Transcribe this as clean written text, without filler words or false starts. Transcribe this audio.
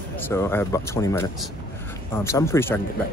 So I have about 20 minutes. So I'm pretty sure I can get back.